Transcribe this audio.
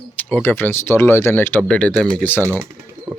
Okay friends, త్వరలో అయితే next update అయితే మీకు ఇస్తాను.